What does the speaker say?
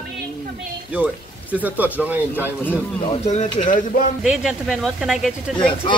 Yo, since I touched down, I enjoy myself, you know. Hey, gentlemen, what can I get you to drink today?